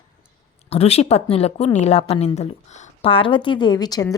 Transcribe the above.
Rishi పత్నులకు నీలాపనిందలు. Parvatidevi.